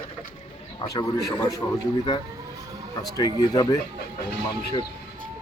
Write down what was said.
আশা করি সবার সহযোগিতায় কাজটা এগিয়ে যাবে এবং মানুষের।